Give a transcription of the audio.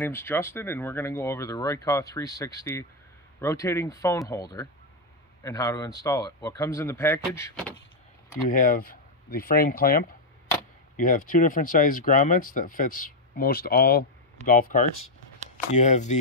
Name's Justin, and we're going to go over the Roykaw 360 rotating phone holder and how to install it. What comes in the package, you have the frame clamp, you have two different size grommets that fits most all golf carts, you have the